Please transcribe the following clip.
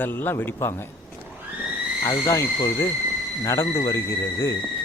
அதெல்லாம் வெடிப்பாங்க. அதுதான் இப்பொழுது நடந்து வருகிறது.